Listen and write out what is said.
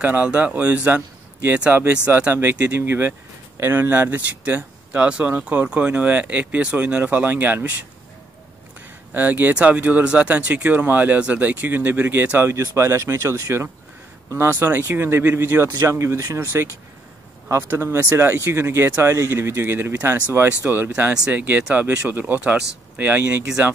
Kanalda. O yüzden GTA 5 zaten beklediğim gibi en önlerde çıktı. Daha sonra korku oyunu ve FPS oyunları falan gelmiş. GTA videoları zaten çekiyorum hali hazırda. 2 günde bir GTA videosu paylaşmaya çalışıyorum. Bundan sonra 2 günde bir video atacağım gibi düşünürsek haftanın mesela 2 günü GTA ile ilgili video gelir. Bir tanesi Vice'de olur, bir tanesi GTA 5 olur, o tarz. Veya yine gizem.